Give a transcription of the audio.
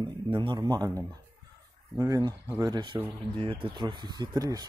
Ненормальним. Ну, він вирішив діяти трохи хитріше.